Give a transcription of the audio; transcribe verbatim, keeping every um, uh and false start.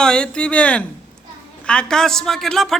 હેતવીબેન, આકાશમાં કેટલા?